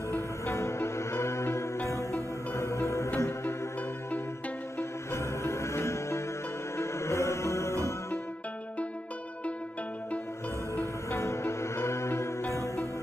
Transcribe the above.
(no speech)